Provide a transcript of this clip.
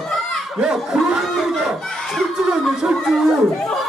야, 그러고 보니까 철주가 있네, 철주.